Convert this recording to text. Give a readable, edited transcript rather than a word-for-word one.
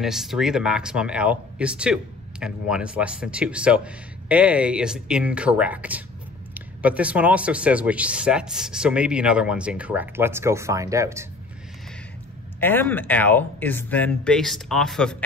Is 3, the maximum L is 2, and 1 is less than 2. So A is incorrect. But this one also says which sets, so maybe another one's incorrect. Let's go find out. ML is then based off of